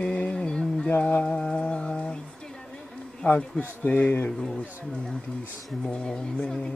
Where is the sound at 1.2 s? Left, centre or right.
Centre.